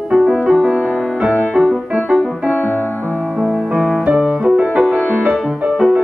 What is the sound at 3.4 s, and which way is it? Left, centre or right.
Music, centre.